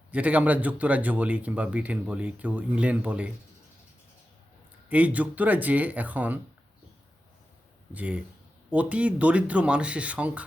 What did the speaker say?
যেটাকে আমরা যুক্তরাজ্য বলি কিংবা ব্রিটেন বলি, কেউ ইংল্যান্ড বলে, এই যুক্তরাজ্যে এখন যে অতি দরিদ্র মানুষের সংখ্যা।